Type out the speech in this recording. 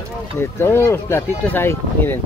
De todos los platitos hay, miren.